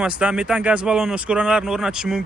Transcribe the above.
Metan gaz balloni uskunalarini o'rnatish mumkin.